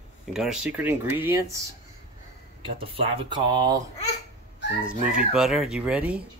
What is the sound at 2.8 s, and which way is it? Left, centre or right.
Speech, right.